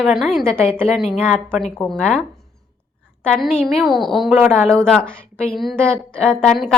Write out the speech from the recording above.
வேணால் இந்த டயத்தில் நீங்கள் ஆட் பண்ணிக்கோங்க. தண்ணியுமே உங்களோட அளவு தான். இப்போ இந்த தண்ணி.